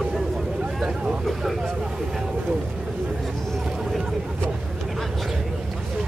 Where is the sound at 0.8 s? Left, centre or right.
Right.